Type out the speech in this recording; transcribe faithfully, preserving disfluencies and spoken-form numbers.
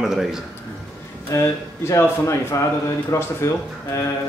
Met racen. Uh, je zei al van, nou, je vader die croste veel. Uh,